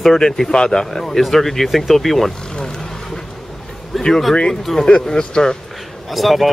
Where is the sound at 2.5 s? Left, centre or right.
Centre.